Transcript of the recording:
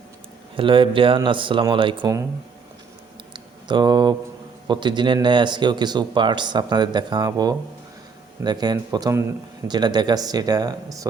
Hello everyone, আসসালামু আলাইকুম। তো প্রতিদিনের ন্যায় আজকেও কিছু পার্টস আপনাদের দেখাবো। দেখেন, প্রথম যেটা দেখাচ্ছি এটা।